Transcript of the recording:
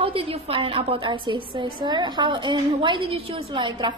How did you find about RCSA, sir? How and why did you choose like graphic